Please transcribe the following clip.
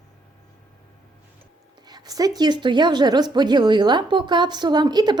Все тісто я вже розподілила по капсулам і тепер